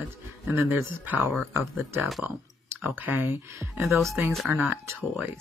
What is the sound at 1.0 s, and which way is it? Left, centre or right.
Speech, right.